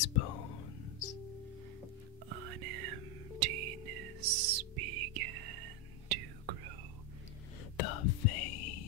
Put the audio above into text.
Bones. An emptiness began to grow. The